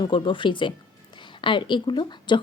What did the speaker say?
করব ফ্রিজে। আর এগুলো যখন